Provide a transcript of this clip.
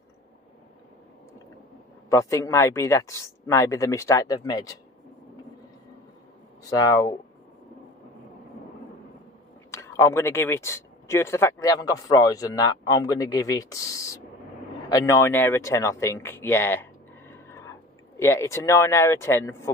But I think maybe that's the mistake they've made. So I'm going to give it, due to the fact that they haven't got fries and that, I'm going to give it a 9 out of 10, I think. Yeah. Yeah, it's a 9 out of 10 for